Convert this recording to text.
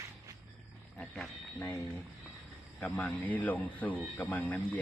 จากใน กระมังนี้ลงสู่กระมังน้ำเย็น